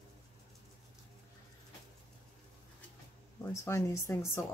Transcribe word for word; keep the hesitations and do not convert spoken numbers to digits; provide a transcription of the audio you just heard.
I always find these things so